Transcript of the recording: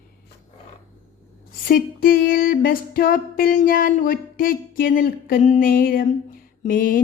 സിറ്റിയിൽ ബസ് സ്റ്റോപ്പിൽ ഞാൻ ഒറ്റയ്ക്ക് നിൽക്കുന്നേരം.